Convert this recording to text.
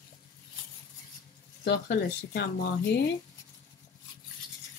داخل شکم ماهی.